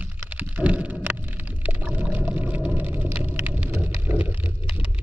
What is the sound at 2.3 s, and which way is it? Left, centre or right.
Vehicle, right.